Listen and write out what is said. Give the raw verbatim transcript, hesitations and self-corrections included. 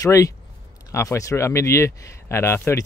Three, halfway through, uh, mid-year at uh, thirty.